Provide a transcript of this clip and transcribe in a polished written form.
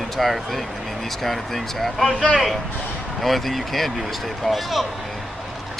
Entire thing. I mean, these kind of things happen. And the only thing you can do is stay positive. I mean,